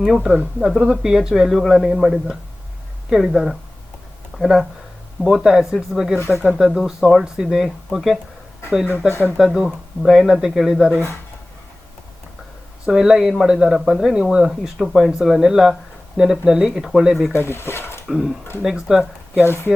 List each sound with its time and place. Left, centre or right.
0.0 s speech: centre
9.4 s speech: centre
12.8 s speech: centre
17.3 s speech: left
18.1 s speech: centre
19.3 s speech: left